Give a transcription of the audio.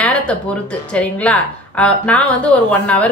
நேரத்தை பொறுத்து, சரிங்களா? நான் வந்து ஒரு 1 ஹவர்.